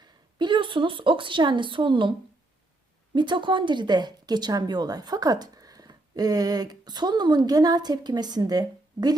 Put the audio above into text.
Biliyorsunuz oksijenli solunum mitokondride geçen bir olay. Fakat solunumun genel tepkimesinde